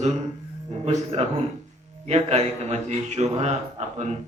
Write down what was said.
उपस्थित राहून या कार्यक्रमाची शोभा आपण.